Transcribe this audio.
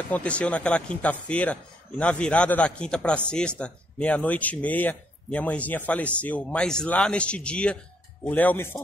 Aconteceu naquela quinta-feira e na virada da quinta para sexta, meia-noite e meia, minha mãezinha faleceu. Mas lá neste dia, o Léo me falou.